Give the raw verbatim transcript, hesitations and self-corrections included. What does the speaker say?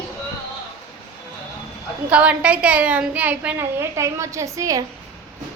ఇంకా వంట అయితే అన్నీ అయిపోయినాయి. టైం వచ్చేసి.